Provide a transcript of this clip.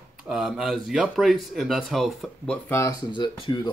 as the uprights, and that's how what fastens it to the